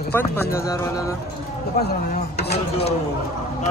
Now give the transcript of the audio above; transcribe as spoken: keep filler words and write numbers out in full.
پنځ پنځ هزار والا ده.